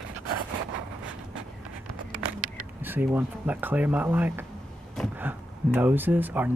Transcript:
You see one that Claire might like? Noses are